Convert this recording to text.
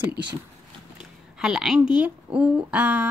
الإشي. هلا عندي.